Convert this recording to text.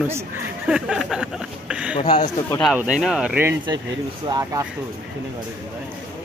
कोठा जस्तो कोठा हुँदैन, रेन्ट चाहिँ फेरि उसको आकाशको हुने गरेको हुन्छ है।